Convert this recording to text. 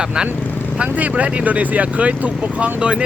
บนั้น ทั้งที่ประเทศอินโดนีเซียเคยถูกปกครองโดยเน